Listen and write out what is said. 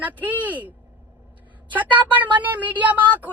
નથી. છતાં પણ મને મીડિયામાં.